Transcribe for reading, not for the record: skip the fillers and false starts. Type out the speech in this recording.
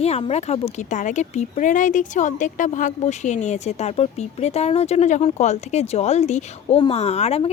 আমরা খাবো কি, তার আগে পিঁপড়েরাই দেখছি অর্ধেকটা ভাগ বসিয়ে নিয়েছে। তারপর পিঁপড়ে তাড়ানোর জন্য যখন কল থেকে জল দিই, ও মা, আর আমাকে।